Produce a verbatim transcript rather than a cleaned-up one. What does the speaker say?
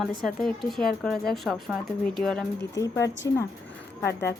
আমাদের সাথে একটু শেয়ার করা যাক, সবসময় তো ভিডিও আর আমি দিতেই পারছি না। আর দেখো।